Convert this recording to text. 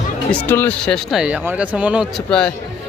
স্টলের শেষ নাই, আমার কাছে মনে হচ্ছে প্রায়।